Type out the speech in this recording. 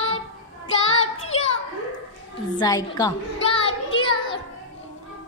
जायका।